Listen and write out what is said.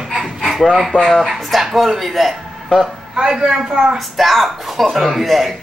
Grandpa. Stop calling me that. Huh? Hi, Grandpa. Stop calling me that.